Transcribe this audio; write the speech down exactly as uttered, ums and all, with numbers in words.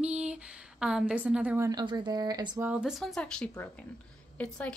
Me. Um, there's another one over there as well. This one's actually broken. It's like